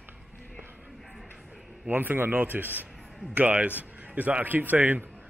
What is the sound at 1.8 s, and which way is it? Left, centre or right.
A man's voice, right.